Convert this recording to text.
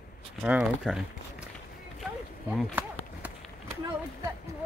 Oh, okay. No, it's the.